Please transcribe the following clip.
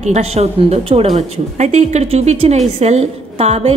Fresh అవుతుందో చూడవచ్చు. అయితే ఇక్కడ చూపించిన ఈ సెల్ తాబేలు.